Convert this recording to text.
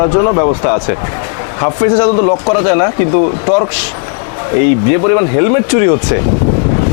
জন্য ব্যবস্থা আছে। হাফ ফেসে সাধারণত লক করা যায় না, কিন্তু টর্কস এই যে পরিমাণ হেলমেট চুরি হচ্ছে।